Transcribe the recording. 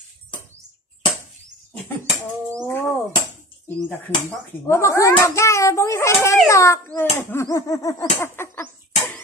โอ้ กินก็ขึ้นบ่ขึ้น โอ้ บ่ขึ้นดอกยายเอ้ย บ่มีไผเห็นดอก เออ